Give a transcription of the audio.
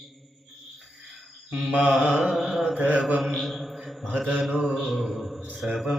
മാധവം Madanolsavam.